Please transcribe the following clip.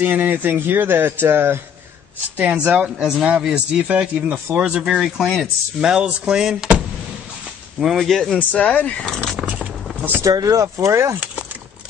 Seeing anything here that stands out as an obvious defect. Even the floors are very clean. It smells clean. When we get inside, I'll start it up for you.